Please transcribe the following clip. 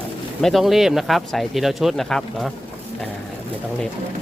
ไม่ต้องรีบนะครับ ใส่ทีละชุดนะครับเนาะ ไม่ต้องรีบ